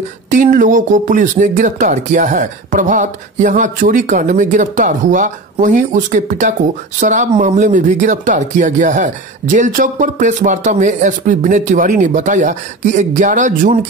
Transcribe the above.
3 लोगों को पुलिस ने गिरफ्तार किया है। प्रभात यहां चोरी कांड में गिरफ्तार हुआ, वहीं उसके पिता को शराब मामले में भी गिरफ्तार किया गया है। जेल चौक पर प्रेस वार्ता में एसपी विनय तिवारी ने बताया कि 11 जून।